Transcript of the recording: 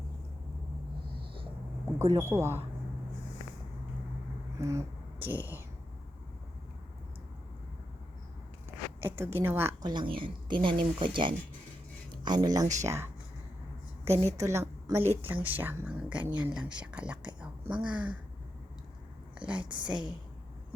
Gulo ko ah. Okay. Ito, ginawa ko lang yan. Tinanim ko dyan. Ano lang siya. Ganito lang. Maliit lang siya. Mga ganyan lang siya kalaki. Oh. Mga, let's say,